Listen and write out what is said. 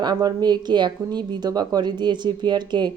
আমার মেয়েকে এখনই বিধবা করে দিয়েছে পিয়ারকে।